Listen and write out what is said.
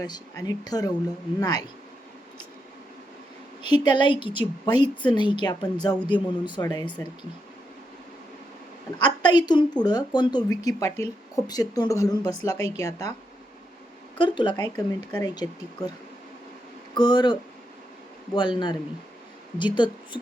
आणि ठरवलं नाही. ही त्या लायकीची बाईच नाही की आपण जाऊ दे म्हणून सोडायसारखी. आणि आत्ता इथून पुढं कोण तो विकी पाटील खोपशेत तोंड घालून बसला काय की आता कर, तुला काय कमेंट करायची ती कर कर, बोलणार मी जिथं.